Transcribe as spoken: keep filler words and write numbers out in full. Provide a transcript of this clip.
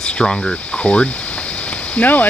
Stronger cord? No,